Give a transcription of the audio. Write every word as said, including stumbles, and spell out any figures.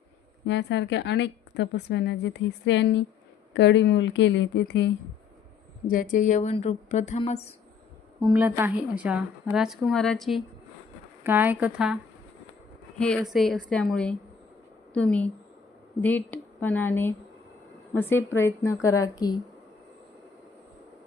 यासारख्या अनेक तपस्व्यांना जेथे स्त्रियांनी कळीमोल केले, तेथे ज्याचे यौवनरूप प्रथमच उमलत आहे अशा राजकुमाराची काय कथा? हे असे असल्यामुळे तुम्ही धीटपणाने असे प्रयत्न करा की.